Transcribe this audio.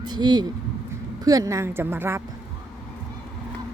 ที่ เพื่อนนางจะมารับ